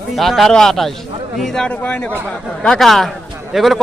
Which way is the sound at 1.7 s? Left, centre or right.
Centre.